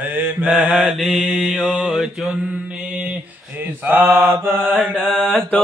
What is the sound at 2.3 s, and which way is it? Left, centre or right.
Mantra, centre.